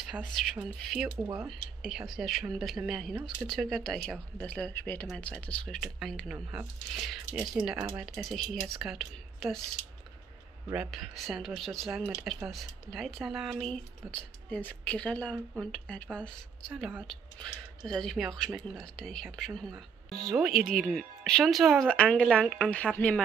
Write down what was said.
Fast schon 4 Uhr. Ich habe es jetzt schon ein bisschen mehr hinausgezögert, da ich auch ein bisschen später mein zweites Frühstück eingenommen habe. Und jetzt in der Arbeit esse ich hier jetzt gerade das Wrap-Sandwich sozusagen mit etwas Light-Salami, mit den Griller und etwas Salat. Das werde ich mir auch schmecken lassen, denn ich habe schon Hunger. So, ihr Lieben, schon zu Hause angelangt und habe mir mal